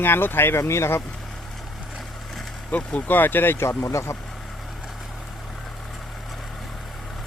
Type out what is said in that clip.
งานรถไถแบบนี้แหละครับ รถขุดก็จะได้จอดหมดแล้วครับ